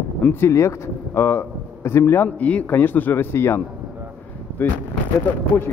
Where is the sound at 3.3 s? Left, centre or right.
Left.